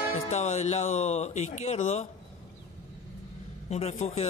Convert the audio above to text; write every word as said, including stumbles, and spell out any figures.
Estaba del lado izquierdo, un refugio.